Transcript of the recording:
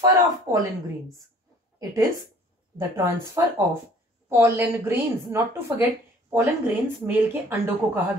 Of pollen grains. It is the transfer of pollen grains. Not to forget, pollen grains male के अंडों को कहा।